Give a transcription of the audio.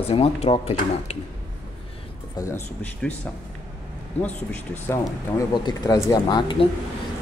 Fazer uma troca de máquina. Vou fazer uma substituição. Uma substituição, então eu vou ter que trazer a máquina.